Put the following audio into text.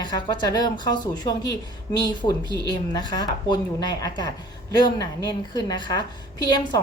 นะคะ ก็จะเริ่มเข้าสู่ช่วงที่มีฝุ่น PM นะคะปนอยู่ในอากาศเริ่มหนาแน่นขึ้นนะคะ PM